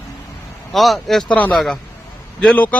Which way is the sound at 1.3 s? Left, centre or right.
Centre.